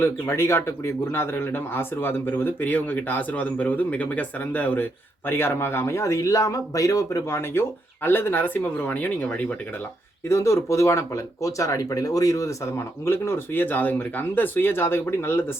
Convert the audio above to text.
உங்களுக்கு வழிகாட்டக்கூடிய குருநாதர்களிடம் ஆசீர்வாதம் பெறுவது, பெரியவங்க கிட்ட ஆசீர்வாதம் பெறுவது மிக மிக சிறந்த ஒரு பரிகாரமாக அமையும். அது இல்லாமல் பைரவ பெருமானையோ அல்லது நரசிம்ம பெருமானையோ நீங்கள் வழிபட்டுக்கிடலாம். இது வந்து ஒரு பொதுவான பலன். கோச்சார அடிப்படையில் ஒரு 20%. உங்களுக்குன்னு ஒரு சுய ஜாதகம் இருக்குது. அந்த சுய ஜாதகப்படி நல்ல